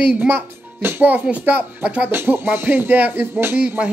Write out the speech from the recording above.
Mocked. These bars won't stop. I tried to put my pen down, it won't leave my